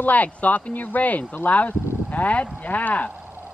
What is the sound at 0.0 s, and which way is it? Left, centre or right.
Speech, left.